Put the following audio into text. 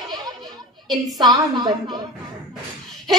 इंसान बन गए।